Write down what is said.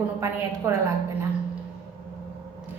কোনো পানি অ্যাড করা লাগবে না।